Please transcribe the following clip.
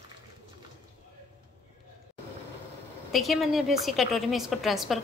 देखिए मैंने अभी इसी कटोरी में इसको ट्रांसफ़र।